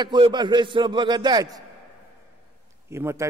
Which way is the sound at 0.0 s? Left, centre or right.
Centre.